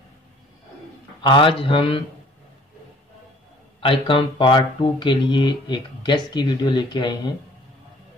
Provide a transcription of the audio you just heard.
आज हम Icom part 2 के लिए एक गेस्ट की वीडियो लेके आए हैं।